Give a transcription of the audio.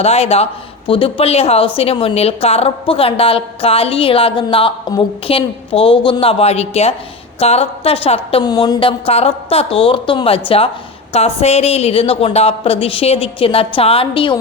അതായത് പുതുപ്പള്ളി ഹൗസിന് മുന്നിൽ കറുപ്പ് കണ്ടാൽ കലിയിളകുന്ന മുഖ്യൻ പോകുന്ന വഴിക്ക് കറുത്ത ഷർട്ടും മുണ്ടും കറുത്ത തോർത്തും വച്ച കസേരയിലിരുന്നു കൊണ്ട് പ്രതിഷേധിക്കുന്ന ചാണ്ടി.